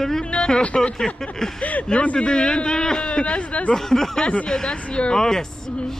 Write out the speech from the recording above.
No. Okay. You want to do your interview? No, that's your. Oh, yes.